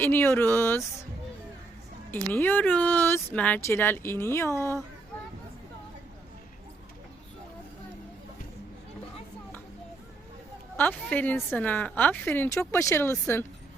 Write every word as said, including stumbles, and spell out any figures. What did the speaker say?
İniyoruz. İniyoruz. Mert Celal iniyor. Aferin sana. Aferin, çok başarılısın.